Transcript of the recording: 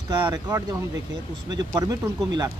का रिकॉर्ड जब हम देखें तो उसमें जो परमिट उनको मिला था।